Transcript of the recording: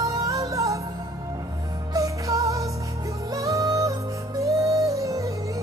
I love you, because you love me.